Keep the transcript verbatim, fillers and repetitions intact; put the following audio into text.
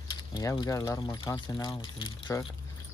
And yeah, we got a lot of more content now with the truck.